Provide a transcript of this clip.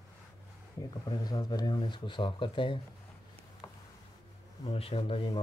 ये कपड़े के साथ पहले हम इसको साफ़ करते हैं। माशाअल्लाह जी।